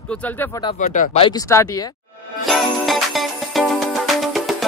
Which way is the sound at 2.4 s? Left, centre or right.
Centre.